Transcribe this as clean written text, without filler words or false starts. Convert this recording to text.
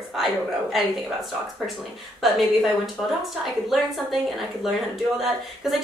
I don't know anything about stocks personally, but maybe if I went to Valdosta, I could learn something and I could learn how to do all that, because I